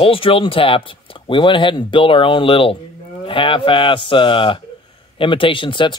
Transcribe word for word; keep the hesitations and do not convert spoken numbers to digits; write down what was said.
Holes drilled and tapped. We went ahead and built our own little half-ass uh, imitation set.